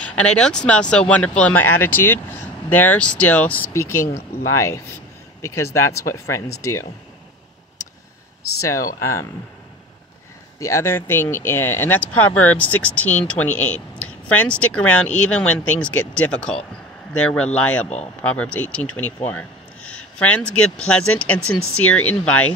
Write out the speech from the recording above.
And I don't smell so wonderful in my attitude. They're still speaking life because that's what friends do. So, the other thing is, and that's Proverbs 16:28. Friends stick around even when things get difficult. They're reliable. Proverbs 18:24. Friends give pleasant and sincere